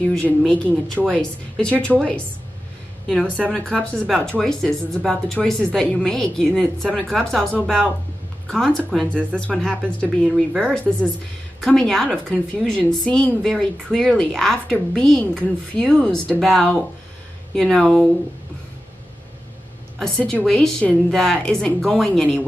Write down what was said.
Confusion, making a choice. It's your choice. You know, Seven of Cups is about choices. It's about the choices that you make. And Seven of Cups also about consequences. This one happens to be in reverse. This is coming out of confusion, seeing very clearly after being confused about, you know, a situation that isn't going anywhere.